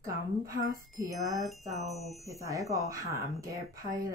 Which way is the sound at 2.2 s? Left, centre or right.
Centre.